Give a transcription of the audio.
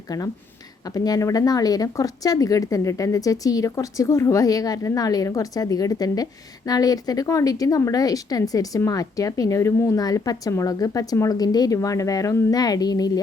എടുക്കണം. അപ്പം ഞാനിവിടെ നാളികേരം കുറച്ചധികം എടുത്തിട്ടുണ്ട് കേട്ടോ. എന്താ വെച്ചാൽ ചീര കുറച്ച് കുറവായ കാരണം നാളികേരം കുറച്ചധികം എടുത്തിട്ടുണ്ട്. നാളികേരത്തിന്റെ ക്വാണ്ടിറ്റി നമ്മുടെ ഇഷ്ടമനുസരിച്ച് മാറ്റുക. പിന്നെ ഒരു 3-4 പച്ചമുളകിന്റെ എരിവാണ്, വേറെ ഒന്നും ആഡ് ചെയ്യണില്ല.